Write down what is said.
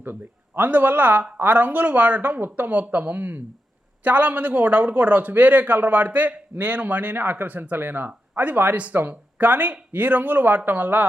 ఉంటుంది. అందువల్ల ఆ రంగులు వాడటం ఉత్తమోత్తమం. చాలామందికి ఒక డౌట్ కూడా రావచ్చు, వేరే కలర్ వాడితే నేను మనీని ఆకర్షించలేనా? అది వారిష్టం. కానీ ఈ రంగులు వాడటం వల్ల.